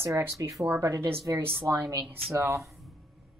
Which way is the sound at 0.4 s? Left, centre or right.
Right.